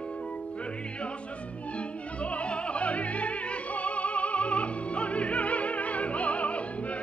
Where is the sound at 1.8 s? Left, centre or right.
Left.